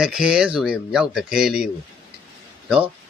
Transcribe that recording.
တခဲဆိုတဲ့မျောက်တခဲလေးကိုနော်။